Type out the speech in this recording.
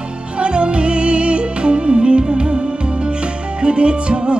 바람이 붑니다. 그대.